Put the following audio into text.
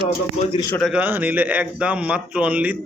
3500 টাকা, নিলে একদম মাত্র অনলি।